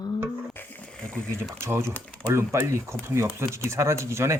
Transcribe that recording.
그리고 이게 이제 막 저어줘. 얼른 빨리 거품이 없어지기 사라지기 전에.